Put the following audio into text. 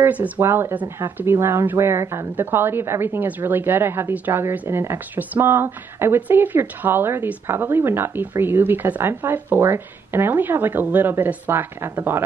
As well, it doesn't have to be loungewear. The quality of everything is really good. I have these joggers in an extra small. I would say if you're taller, these probably would not be for you because I'm 5'4" and I only have like a little bit of slack at the bottom.